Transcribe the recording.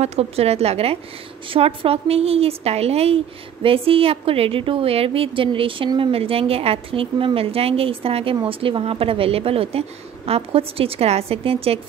बहुत खूबसूरत लग रहा है। शॉर्ट फ्रॉक में ही ये स्टाइल है। वैसे ही आपको ready to where भी जनरेशन में मिल जाएंगे, एथनिक में मिल जाएंगे, इस तरह के मोस्टली वहाँ पर अवेलेबल होते हैं। आप खुद स्टिच करा सकते हैं। चेक।